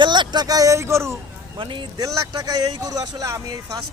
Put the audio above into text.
1.5 লাখ টাকায় এই গরু, মানে 1.5 লাখ টাকায় এই গরু আসলে আমি এই ফার্স্ট।